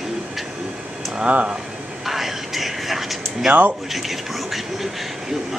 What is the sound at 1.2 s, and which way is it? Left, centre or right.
Speech, right.